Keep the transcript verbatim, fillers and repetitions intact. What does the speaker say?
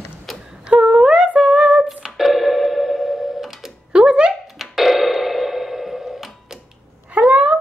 Who is it? Who is it? Hello?